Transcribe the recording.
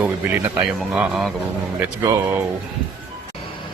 Bibili na tayo, mga kabrum. Let's go!